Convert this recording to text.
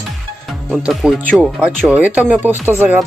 Он такой, чё? А чё? Это у меня просто зарядка.